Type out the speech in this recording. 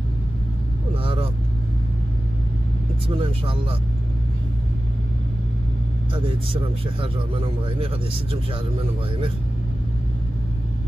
Nhar-a netmenna in ca Llah ad ayi-tesram ci ḥaja man awem ɣa iniɣ, ad ayi-tseǧǧem ci ḥaja man awem ɣa iniɣ.